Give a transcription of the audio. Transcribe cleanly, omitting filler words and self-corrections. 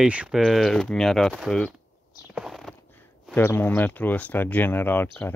13 mi-arată termometrul ăsta general care.